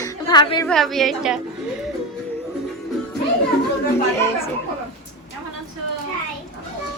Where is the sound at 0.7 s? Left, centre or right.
Centre.